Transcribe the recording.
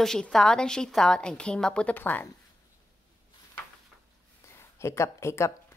So she thought and she thought and came up with a plan. Hiccup, hiccup.